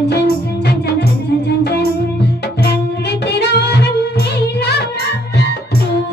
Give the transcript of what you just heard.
छन छन छन छन छन छन, रंग तेरा रंगीला।